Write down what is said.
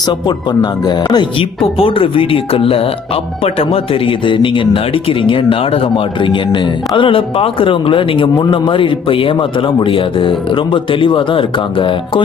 Support பண்ணாங்க. ஆனா இப்ப போடுற வீடியோக்கள்ல அப்பட்டமா தெரியுது நீங்க நடிக்கிறீங்க, நாடகம் ஆடுறீங்கன்னு. அதனால பாக்குறவங்கள நீங்க முன்ன மாதிரி இப்ப ஏமாத்தலாம் முடியாது. ரொம்ப தெளிவா தான் இருக்காங்க.